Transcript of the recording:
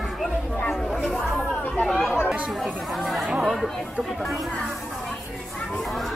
Oo, dito kita.